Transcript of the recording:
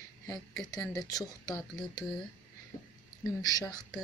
Həqiqətən də çox dadlıdır, yumşaqdır.